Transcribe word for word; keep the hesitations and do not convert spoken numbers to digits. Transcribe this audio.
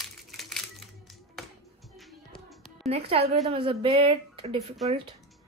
Next algorithm is a bit difficult.